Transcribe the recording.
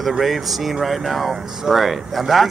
The rave scene right now. Right. And that's